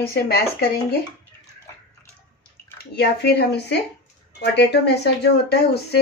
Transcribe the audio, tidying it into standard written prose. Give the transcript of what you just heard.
इसे मैश करेंगे या फिर हम इसे पोटैटो मैशर जो होता है उससे।